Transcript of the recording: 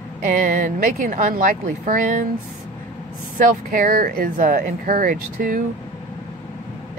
And making unlikely friends. Self-care is encouraged too.